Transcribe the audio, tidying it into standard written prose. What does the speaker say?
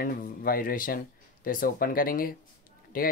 Vibration. तो इसे open करेंगे, ठीक है।